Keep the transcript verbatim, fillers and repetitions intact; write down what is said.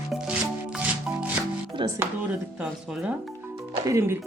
Pırasayı doğradıktan sonra derin bir